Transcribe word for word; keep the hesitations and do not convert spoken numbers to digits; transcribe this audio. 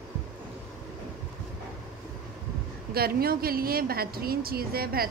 गर्मियों के लिए बेहतरीन चीज़ है।